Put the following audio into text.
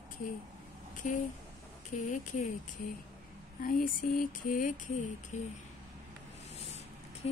K K K K K I C K K K.